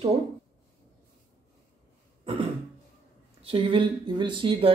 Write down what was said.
Store. So you will see that.